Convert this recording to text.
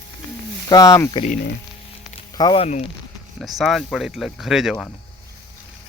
કામ કરીને ખાવાનું અને સાંજ પડે એટલે ઘરે જવાનું.